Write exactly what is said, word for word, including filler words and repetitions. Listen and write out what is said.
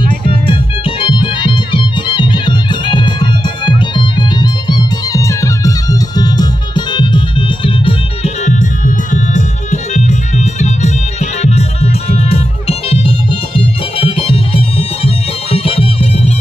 (no speech)